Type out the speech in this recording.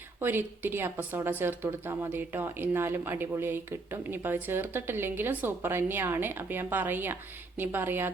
ഒരിത്തിരി അപ്പസോഡ ചേർത്ത് കൊടുത്താൽ മതി കേട്ടോ. എന്നാലും അടിപൊളിയായി കിട്ടും. ഇനിയിപ്പോൾ അത് ചേർത്തിട്ടില്ലെങ്കിലും സൂപ്പർ തന്നെയാണ്. അപ്പോൾ ഞാൻ പറയുക, ഇനി പറയാ.